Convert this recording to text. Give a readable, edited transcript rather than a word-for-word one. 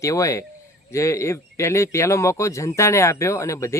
તેઓએ જે એ પહેલો મોકો જનતાને આપ્યો અને બધી.